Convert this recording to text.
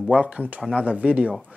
Welcome to another video.